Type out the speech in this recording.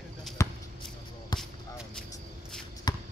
I don't need.